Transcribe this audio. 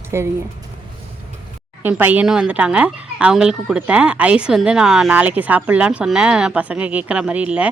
சரிங்க. என் பையனும் வந்துட்டாங்க, அவங்களுக்கும் கொடுத்தேன். ஐஸ் வந்து நான் நாளைக்கு சாப்பிட்லான்னு சொன்னேன், பசங்க கேட்குற மாதிரி இல்லை.